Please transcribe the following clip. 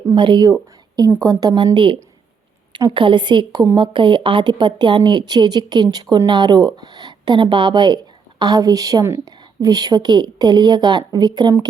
మరియు ఇంకొంతమంది కలిసి కుమ్మక్కై ఆధిపత్యాన్ని చేజిక్కించుకున్నారు తన బాబాయ్. ఆ విషయం విశ్వకి తెలియగా విక్రమ్కి.